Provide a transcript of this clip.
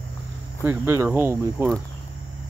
Make a bigger hole before.